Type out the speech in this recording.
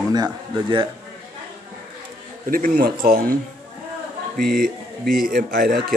เนี่ยเยอะแยะ ตัวนี้เป็นหมวดของ BMI นะเกี่ยว